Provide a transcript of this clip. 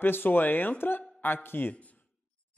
Pessoa entra aqui.